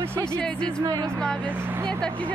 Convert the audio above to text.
Posiedzieć, porozmawiać. Nie takich.